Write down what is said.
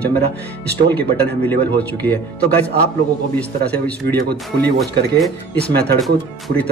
मेरा इंस्टॉल के button available हो चुकी है। तो गाइस आप लोगों को भी इस तरह से इस वीडियो को फुली वॉच करके इस मेथड को पूरी